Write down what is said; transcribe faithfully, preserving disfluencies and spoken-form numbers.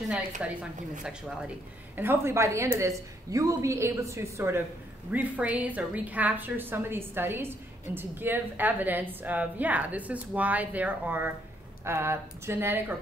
Genetic studies on human sexuality. And hopefully by the end of this, you will be able to sort of rephrase or recapture some of these studies and to give evidence of, yeah, this is why there are uh, genetic or